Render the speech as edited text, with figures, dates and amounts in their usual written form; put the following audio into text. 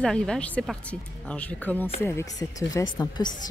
Arrivages, c'est parti. Alors je vais commencer avec cette veste un peu style.